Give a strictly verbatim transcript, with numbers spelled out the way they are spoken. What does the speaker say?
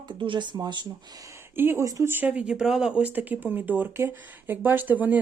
Дуже смачно. І ось тут ще відібрала ось такі помідорки. Як бачите, вони